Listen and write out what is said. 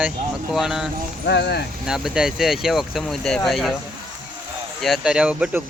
મકવાણા ના બધા છે સેવક સમુદાય ભાઈઓ, જે અત્યારે હવે બટુક.